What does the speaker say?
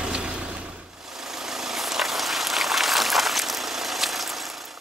(no speech)